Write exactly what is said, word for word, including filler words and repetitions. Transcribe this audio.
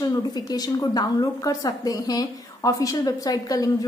Notification को download कर सकते हैं। ऑफिशियल वेबसाइट का लिंक जो।